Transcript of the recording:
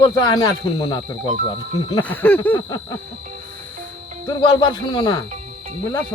বলছো আমি আর শুনবো না তোর গল্প, আর শুনবো না তোর গল্প, আর শুনবো না বলে।